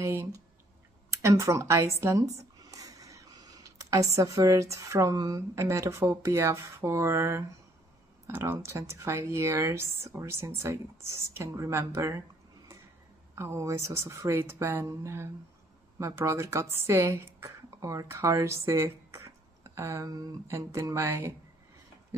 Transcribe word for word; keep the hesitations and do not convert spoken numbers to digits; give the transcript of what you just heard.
I am from Iceland. I suffered from emetophobia for around twenty-five years, or since I just can remember. I always was afraid when um, my brother got sick or car sick, um, and in my